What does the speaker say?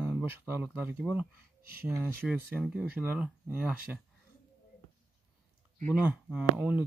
Boshqa davlatlarniki bor, Shvetsiyaniki, o'shalar yaxshi. Buni 10.